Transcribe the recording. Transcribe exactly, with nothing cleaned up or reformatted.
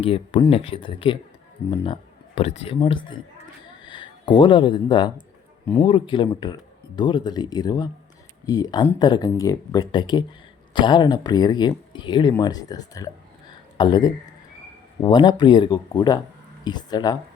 ಪುಣ್ಯಕ್ಷೇತ್ರಕ್ಕೆ ನಿಮ್ಮನ್ನು ಪರಿಚಯ ಮಾಡಿಸ್ತೇನೆ. ಕೋಲಾರದಿಂದ ಮೂರು ಕಿಲೋಮೀಟರ್ ದೂರದಲ್ಲಿ ಇರುವ ಈ ಅಂತರಗಂಗೆ ಬೆಟ್ಟಕ್ಕೆ ಚಾರಣ ಪ್ರಿಯರಿಗೆ ಹೇಳಿ ಮಾಡಿಸಿದ ಸ್ಥಳ. ಅಲ್ಲದೆ ವನಪ್ರಿಯರಿಗೂ ಕೂಡ ಈ ಸ್ಥಳ.